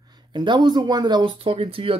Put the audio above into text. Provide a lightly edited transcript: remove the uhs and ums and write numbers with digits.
And that was the one that I was talking to you.